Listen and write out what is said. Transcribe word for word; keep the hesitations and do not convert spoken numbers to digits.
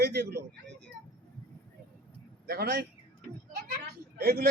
এই যেগুলো হরিণ, এই যে দেখো নাই এগুলো।